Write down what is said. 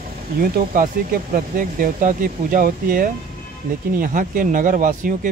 यूँ तो काशी के प्रत्येक देवता की पूजा होती है, लेकिन यहाँ के नगरवासियों के